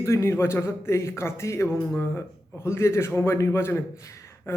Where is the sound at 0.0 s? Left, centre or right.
Left.